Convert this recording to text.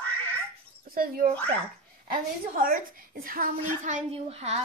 It says you're correct. And these hearts is how many times you have.